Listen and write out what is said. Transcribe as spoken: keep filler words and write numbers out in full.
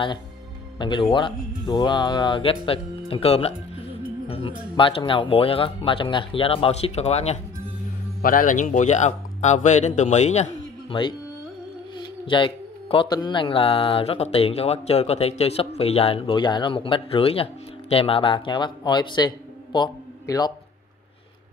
Nha. Bằng cái đũa đó, đũa ghép ăn cơm đó. ba trăm ngàn một bộ nha các bác, ba trăm ngàn, giá đó bao ship cho các bác nha. Và đây là những bộ dây a vê đến từ Mỹ nha, Mỹ. Dây có tính năng là rất là tiện cho các bác chơi, có thể chơi sấp vì dài, độ dài nó một mét rưỡi nha. Dây mạ bạc nha các bác, o ép xê, Pop, Pilot.